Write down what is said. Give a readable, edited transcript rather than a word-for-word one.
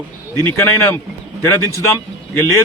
దీనికనైనా తెరదించుదాం. ఇక లేదు.